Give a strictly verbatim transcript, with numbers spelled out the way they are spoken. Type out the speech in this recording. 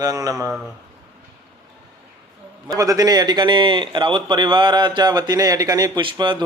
नमामि. पद्धतीने या ठिकाणी राऊत परिवाराच्या वतीने या ठिकाणी पुष्प.